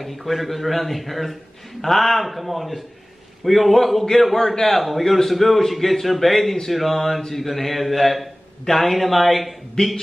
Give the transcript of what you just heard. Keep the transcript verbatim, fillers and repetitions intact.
Equator goes around the earth. Ah, come on, just we go. We'll get it worked out. When we go to Cebu, she gets her bathing suit on. She's gonna have that dynamite beach.